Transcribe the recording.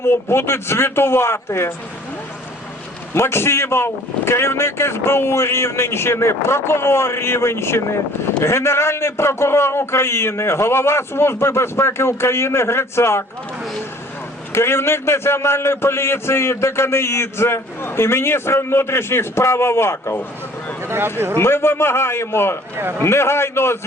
Будуть звітувати Максимов, керівник СБУ Рівненщини, прокурор Рівенщини, Генеральний прокурор України, голова Служби безпеки України Грицак, керівник Національної поліції Деканоїдзе і міністр внутрішніх справ Аваков. Ми вимагаємо негайного.